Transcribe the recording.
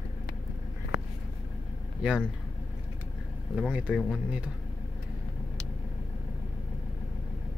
Yan. Alam mo, ito yung on nito.